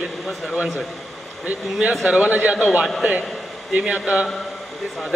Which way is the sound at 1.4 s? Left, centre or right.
Right.